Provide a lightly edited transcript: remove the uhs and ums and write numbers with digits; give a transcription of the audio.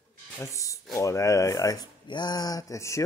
That's, oh, that, yeah, the